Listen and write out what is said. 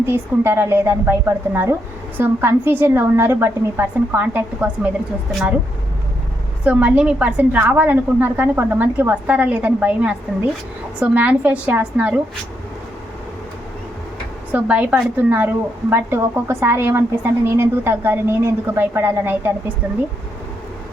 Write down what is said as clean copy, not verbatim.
తీసుకుంటారా లేదా అని భయపడుతున్నారు. సో కన్ఫ్యూజన్లో ఉన్నారు, but me person contact కోసం ఎదురు చూస్తున్నారు. సో మళ్ళీ మీ పర్సన్ రావాలనుకుంటున్నారు, కానీ కొంతమందికి వస్తారా లేదని భయం వేస్తుంది. సో మేనిఫెస్ట్ చేస్తున్నారు. సో భయపడుతున్నారు. బట్ ఒక్కొక్కసారి ఏమనిపిస్తుంది అంటే నేను ఎందుకు తగ్గాలి, నేను ఎందుకు భయపడాలని అయితే అనిపిస్తుంది.